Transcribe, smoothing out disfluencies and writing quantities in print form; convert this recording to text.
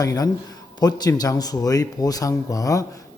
이란 보찜 장수의 보상과